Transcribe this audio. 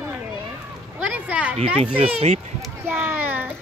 What is that? Do you think he's asleep? Yeah.